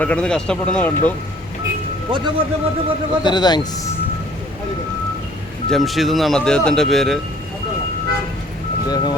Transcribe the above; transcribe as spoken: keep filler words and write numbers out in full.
കിടന്ന് കഷ്ടപ്പെടുന്ന കണ്ടു. ഒത്തിരി thanks. Jamsheed എന്നാണ് അദ്ദേഹത്തിന്റെ പേര്. അദ്ദേഹം.